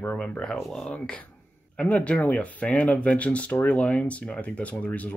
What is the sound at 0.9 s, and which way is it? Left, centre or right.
Speech, centre.